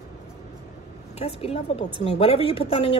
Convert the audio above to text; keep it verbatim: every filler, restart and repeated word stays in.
I guess be lovable to me. Whatever you put down in your